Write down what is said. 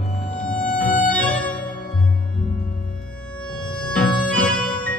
(no speech)